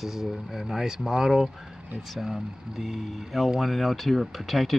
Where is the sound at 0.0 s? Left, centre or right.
Centre.